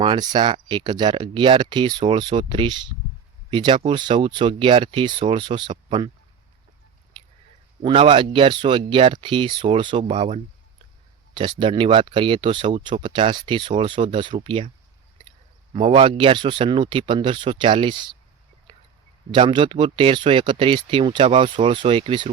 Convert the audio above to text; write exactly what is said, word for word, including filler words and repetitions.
માણસા એક હજાર અગિયારથી સોળસો ત્રીસ, વિજાપુર ચૌદસો અગિયારથી સોળસો છપ્પન, ઉનાવા અગિયારસો અગિયારથી સોળસો બાવન. જસદણની વાત કરીએ તો ચૌદસો પચાસથી સોળસો દસ રૂપિયા, મવા અગિયારસો સન્નુંથી પંદરસો ચાલીસ, જામજોધપુર તેરસો એકત્રીસથી ઊંચા ભાવ સોળસો એકવીસ.